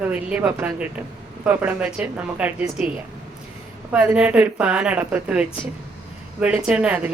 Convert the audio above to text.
വലിയ പപ്പടം കിട്ടും. പപ്പടം വെച്ച് നമുക്ക് അഡ്ജസ്റ്റ് ചെയ്യാം. അപ്പോൾ അതിനായിട്ടൊരു പാൻ അടപ്പത്ത് വെച്ച് വെളിച്ചെണ്ണ അതിൽ.